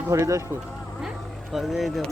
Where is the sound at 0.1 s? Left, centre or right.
Right.